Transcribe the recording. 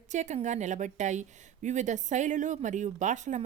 ప్రత్యేకంగా నిలబెట్టాయి. వివిధ శైలులు మరియు భాషల.